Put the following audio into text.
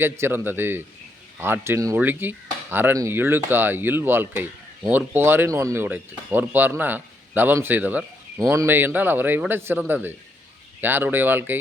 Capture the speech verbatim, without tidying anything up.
மிகச்சிறந்தது. ஆற்றின் ஒழுகி அறன் இழுக்கா இல் வாழ்க்கை நோற்பாரின் நோன்மை உடைத்து. நோற்பார்னா தவம் செய்தவர், நோன்மை என்றால் அவரை விட சிறந்தது. யாருடைய வாழ்க்கை?